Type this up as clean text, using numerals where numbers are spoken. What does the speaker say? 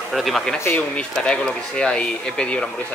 Pero te imaginas que hay un easter egg o lo que sea y he pedido la hamburguesa.